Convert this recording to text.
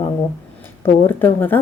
வாங்குவோம். இப்போ ஒருத்தவங்க தான்.